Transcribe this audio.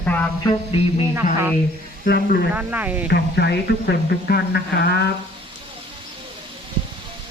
ความโชคดีมีชัยร่ำรวย ด้านใน ทองใช้ทุกคนทุกท่านนะครับ